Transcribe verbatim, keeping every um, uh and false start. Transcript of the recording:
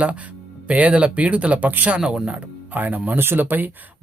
పేదల పీడితుల పక్షాన ఉన్నాడు. ఆయన మనుషులపై.